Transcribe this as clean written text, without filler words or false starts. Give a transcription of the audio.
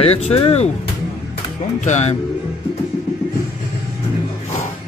Player 2. Sometime.